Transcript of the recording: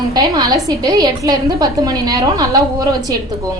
Time அலசிட்டு 8லேருந்து 10 மணி நேரம் நல்லா ஊற வச்சு எடுத்துக்கோங்க.